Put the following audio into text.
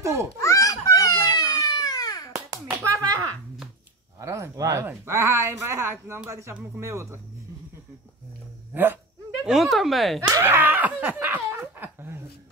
O pai vai errar. Para, vai. Vai errar, hein? Vai errar, senão não vai deixar pra mim comer outra. Um também.